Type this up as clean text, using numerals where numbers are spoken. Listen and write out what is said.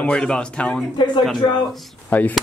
I'm worried about is Talon. Tastes like trout. How you feel?